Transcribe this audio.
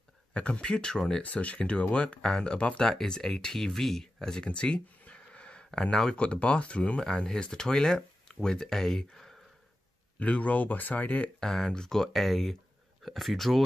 a computer on it so she can do her work, and above that is a TV, as you can see. And now we've got the bathroom, and here's the toilet with a loo roll beside it, and we've got a few drawers.